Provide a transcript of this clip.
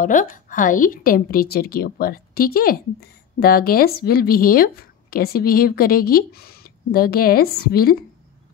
और high temperature के ऊपर, ठीक है। The gas will behave, कैसे बिहेव करेगी? The gas will